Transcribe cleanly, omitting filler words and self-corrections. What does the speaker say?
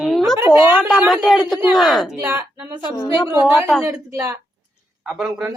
சும்மா போட்டா மட்டும் எடுத்துக்குங்க. எடுத்துக்கலாம். நம்ம சப்ஸ்கிரைபர் வந்தாலும் நின்னு எடுத்துக்கலாம். அப்புறம் ஃப்ரெண்ட்ஸ்.